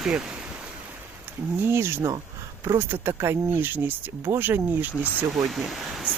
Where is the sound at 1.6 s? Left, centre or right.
Right.